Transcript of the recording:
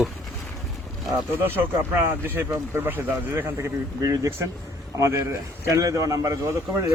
তো দর্শক, আপনারা যে সেই প্রবাসে যারা যেখান থেকে ভিডিও দেখছেন, আমাদের চ্যানেলে দেওয়া নাম্বারে যোগাযোগ করবেন।